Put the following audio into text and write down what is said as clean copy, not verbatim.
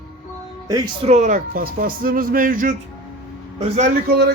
Ekstra olarak paspaslığımız mevcut. Özellik olarak